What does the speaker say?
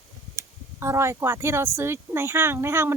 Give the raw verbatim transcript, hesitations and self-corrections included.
อร่อยกว่าที่เราซื้อในห้างในห้างมัน